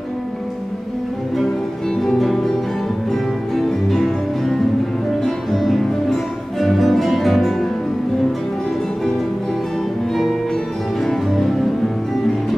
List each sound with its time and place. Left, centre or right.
2.0 s music: centre
11.1 s music: centre